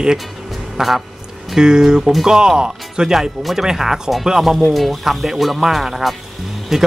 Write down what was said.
นะครับคือผมก็ส่วนใหญ่ผมก็จะไปหาของเพื่อเอามาโมทำไดโอรามานะครับ นี่ก็